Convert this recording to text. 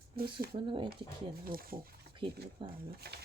รู้สึกว่าน้องแอนจะเขียนหัวปกผิดหรือเปล่าเนาะ